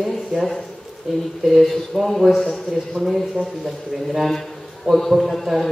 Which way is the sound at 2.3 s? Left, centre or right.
Centre.